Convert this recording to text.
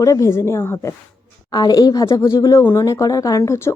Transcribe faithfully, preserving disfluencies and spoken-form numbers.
করে ভেজে নেওয়া হবে। আর এই ভাজাভুজিগুলো উনুনে করার কারণটা হচ্ছে।